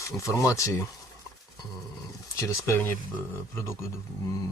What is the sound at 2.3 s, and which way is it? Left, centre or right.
Speech, left.